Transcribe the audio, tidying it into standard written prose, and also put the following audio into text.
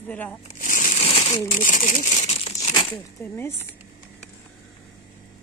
Lira 50 kuruş içli köftemiz.